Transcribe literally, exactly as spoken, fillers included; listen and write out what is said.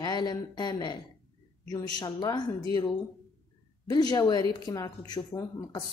عالم آمال. اليوم ان شاء الله نديرو بالجوارب كما راكم تشوفوا نقص.